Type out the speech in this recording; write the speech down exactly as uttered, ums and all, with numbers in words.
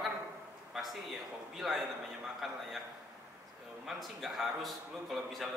Kan pasti ya hobi lah yang namanya makan lah ya. Cuman sih nggak harus lu kalau misalnya.